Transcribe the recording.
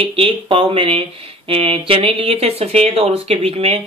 एक पाव मैंने चने लिए थे सफ़ेद और उसके बीच में।